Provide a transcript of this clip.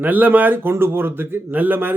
நல்ல மாதிரி கொண்டு போகிறதுக்கு, நல்ல மாதிரி.